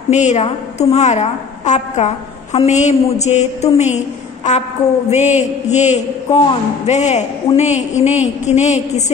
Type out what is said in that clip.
मेरा, तुम्हारा, आपका, हमें, मुझे, तुम्हें, आपको, वे, ये, कौन, वह, उन्हें, इन्हें, किन्हें, किसे।